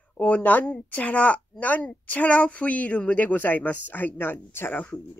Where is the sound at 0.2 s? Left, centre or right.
Left.